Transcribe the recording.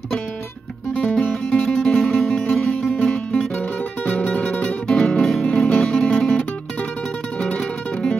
(no speech)